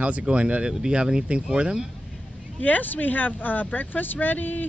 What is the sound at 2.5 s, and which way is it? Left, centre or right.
Speech, left.